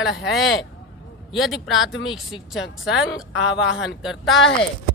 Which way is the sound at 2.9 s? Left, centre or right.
Left.